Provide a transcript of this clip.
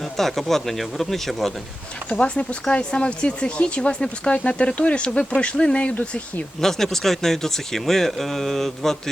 Так, обладнання, виробниче обладнання. То вас не пускають саме в ці цехи, чи вас не пускають на територію, щоб ви пройшли нею до цехів? Нас не пускають навіть до цехів. Ми 2